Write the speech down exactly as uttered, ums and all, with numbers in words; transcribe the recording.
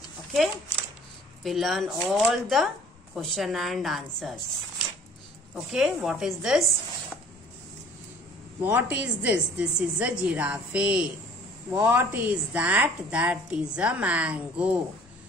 Okay. We learn all the question and answers. Okay, what is this? What is this? This is a giraffe. What is that? That is a mango.